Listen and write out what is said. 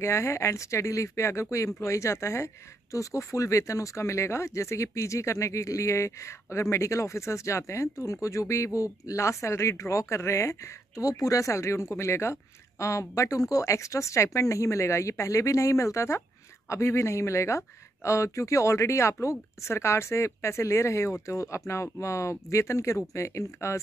गया है। And study leave पे अगर कोई एम्प्लॉय जाता है तो उसको फुल वेतन उसका मिलेगा। जैसे कि पीजी करने के लिए अगर मेडिकल ऑफिसर्स जाते हैं तो उनको जो भी वो last salary draw कर रहे हैं तो वो पूरा सैलरी उनको मिलेगा, बट उनको एक्स्ट्रा स्टाइपेंड नहीं मिलेगा। ये पहले भी नहीं मिलता था, अभी भी नहीं मिलेगा, क्योंकि ऑलरेडी आप लोग सरकार से पैसे ले रहे होते हो अपना वेतन के रूप में। इन।